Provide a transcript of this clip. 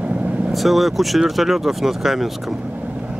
Целая куча вертолетов над Каменском.